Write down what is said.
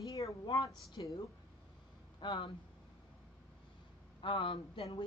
Here wants to, then we